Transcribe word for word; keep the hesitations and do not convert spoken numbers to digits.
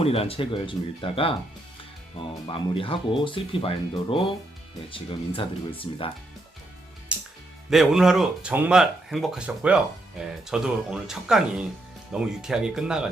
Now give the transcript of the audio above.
이라는 책을 좀 읽다가 어, 마무리하고 쓰리피 바인더로 네, 지금 인사드리고 있습니다. 네, 오늘 하루 정말 행복하셨고요. 예, 저도 오늘 첫 강의 너무 유쾌하게 끝나가지고.